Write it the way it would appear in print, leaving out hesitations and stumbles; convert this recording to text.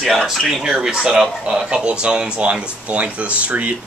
See on our screen here, we've set up a couple of zones along the length of the street.